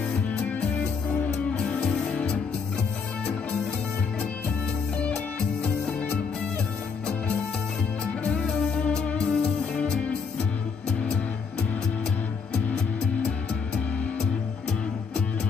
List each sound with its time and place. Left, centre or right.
0.1 s music: left
1.8 s music: centre
4.9 s music: left
8.4 s music: centre
10.9 s music: left